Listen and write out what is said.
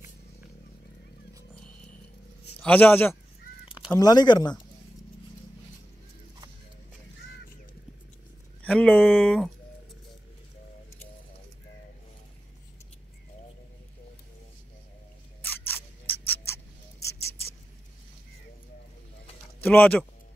आजा आजा, हमला नहीं करना। हेलो, चलो आ जाओ।